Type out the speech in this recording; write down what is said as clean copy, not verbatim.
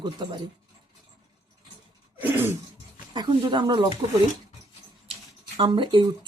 করতে পারি। এখন যদি আমরা লক্ষ্য করি, আমরা এই উচ্চ